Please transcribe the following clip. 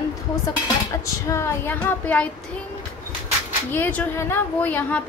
हो सकता है। अच्छा, यहाँ पे I think ये जो है ना वो यहाँ।